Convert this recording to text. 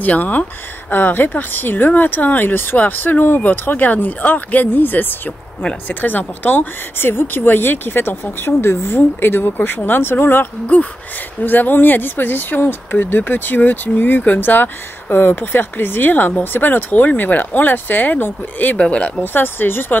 Répartis le matin et le soir selon votre organisation. Voilà, c'est très important. C'est vous qui voyez, qui faites en fonction de vous et de vos cochons d'Inde selon leur goût. Nous avons mis à disposition de petits menus comme ça pour faire plaisir. Bon, c'est pas notre rôle, mais voilà, on l'a fait. Donc, et ben voilà. Bon, ça c'est juste pour